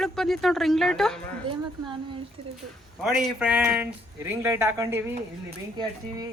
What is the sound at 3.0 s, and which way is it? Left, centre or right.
Speech, centre.